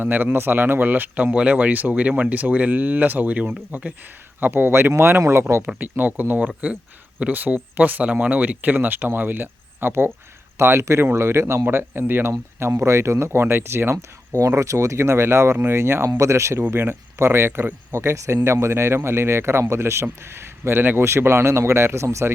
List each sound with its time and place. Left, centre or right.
0.0 s a man's voice: right
5.6 s a man's voice: right
12.5 s a man's voice: right
16.0 s speech: right
16.7 s a man's voice: right